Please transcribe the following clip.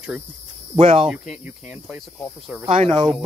True. Well, you can place a call for service. I know,